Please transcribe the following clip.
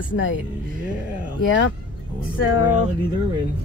Night. Yeah. Yep. I wonder what reality they're in.